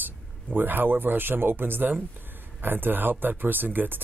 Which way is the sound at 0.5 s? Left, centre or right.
Right.